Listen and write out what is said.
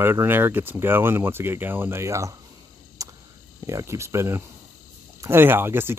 Motor in there, gets them going, and once they get going, they keep spinning. Anyhow, I guess the